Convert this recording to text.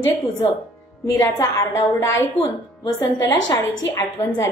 तुझं. मीराचा आरडाओरडा ऐकून वसंतला शाळेची आठवण झाली.